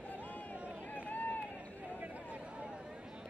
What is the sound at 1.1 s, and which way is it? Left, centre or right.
Run, left.